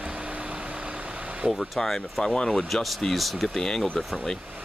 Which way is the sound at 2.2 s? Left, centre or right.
Left.